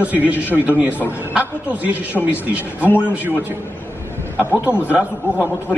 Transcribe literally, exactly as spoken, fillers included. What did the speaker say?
Si Ježišovi doniesol. Ako to s Ježišom myslíš v mojom živote? A potom zrazu Boh vám otvorí